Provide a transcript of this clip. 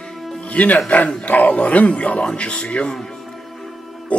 Yine ben dağların yalancısıyım.